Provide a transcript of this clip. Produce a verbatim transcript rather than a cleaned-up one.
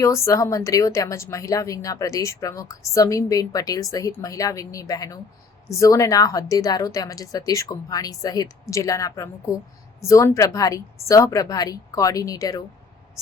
સહમંત્રીઓ તેમજ મહિલા વિંગના પ્રદેશ પ્રમુખ સમીમબેન પટેલ સહિત મહિલા વિંગની બહેનો, ઝોનના હોદ્દેદારો તેમજ સતીશ કુંભાણી સહિત જિલ્લાના પ્રમુખો, ઝોન પ્રભારી, સહપ્રભારી, કોઓર્ડિનેટરો.